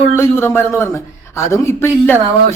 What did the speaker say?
ഉള്ളു ജൂതന്മാരെന്ന് പറഞ്ഞത്. അതും ഇപ്പൊ ഇല്ല, നാമാവശേഷം.